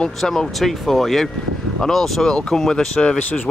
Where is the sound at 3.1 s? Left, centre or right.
Left.